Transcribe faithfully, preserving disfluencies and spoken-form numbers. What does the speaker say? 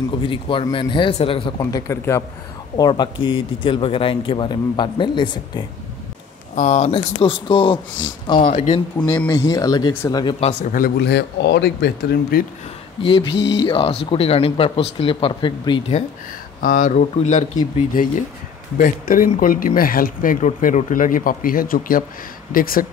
जिनको भी रिक्वायरमेंट है सेलर के साथ कांटेक्ट करके आप और बाकी डिटेल वगैरह इनके बारे में बाद में ले सकते हैं। नेक्स्ट दोस्तों अगेन पुणे में ही अलग एक सेलर के पास अवेलेबल है और एक बेहतरीन ब्रीड, ये भी security guarding purpose के लिए परफेक्ट ब्रीड है। रोटवीलर की ब्रीड है ये, बेहतरीन क्वालिटी में हेल्थ में ग्रोथ में रोटवीलर की पापी है जो कि आप देख सकते।